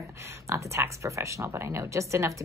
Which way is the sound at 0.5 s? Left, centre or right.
Right.